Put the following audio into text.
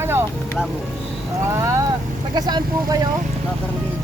Ano? Labo. Ah, taga saan po kayo? Sa barangay.